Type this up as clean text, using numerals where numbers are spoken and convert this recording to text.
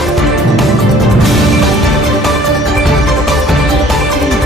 (no speech)